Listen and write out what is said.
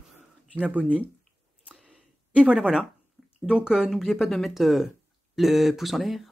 D'une abonnée. Et voilà, voilà. Donc, n'oubliez pas de mettre le pouce en l'air,